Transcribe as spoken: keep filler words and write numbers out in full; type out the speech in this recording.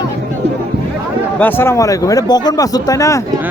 আসসালামু আলাইকুম। এটা বকন বাছুর, তাই না?